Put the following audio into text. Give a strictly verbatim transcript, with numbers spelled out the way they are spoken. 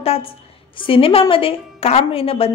होताच सिनेमामध्ये काम मिळणं बंद.